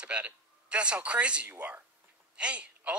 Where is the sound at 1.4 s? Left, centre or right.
Right.